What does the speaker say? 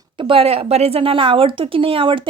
बरेच जणांना आवडतो की नाही आवडते.